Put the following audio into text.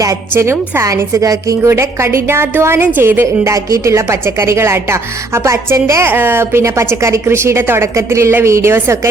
അച്ഛനും സാനിസ് കാക്കയും കൂടെ കഠിനാധ്വാനം ചെയ്ത് ഉണ്ടാക്കിയിട്ടുള്ള പച്ചക്കറികളാട്ടോ. അപ്പൊ അച്ഛന്റെ പിന്നെ പച്ചക്കറി കൃഷിയുടെ തുടക്കത്തിലുള്ള വീഡിയോസൊക്കെ